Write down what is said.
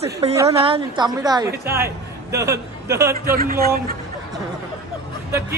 10 ปีแล้วนะ ยังจำไม่ได้ ไม่ใช่ เดินเดินจนงง ตะกี้